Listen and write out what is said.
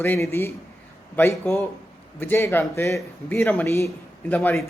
உதயநிதி, வைகோ, விஜயகாந்த், வீரமணி இந்த மாதிரி.